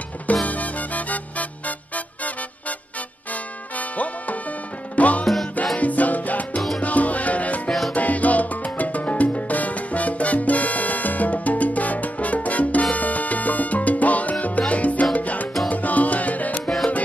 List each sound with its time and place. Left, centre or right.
0.3 s music: left
3.7 s music: left
5.2 s music: centre
5.8 s music: left
7.9 s salsa music: left
14.7 s music: left